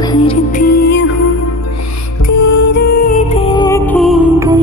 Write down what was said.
भरती हूँ तेरे दिल के।